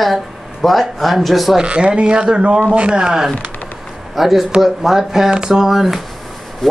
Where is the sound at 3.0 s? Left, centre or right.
Centre.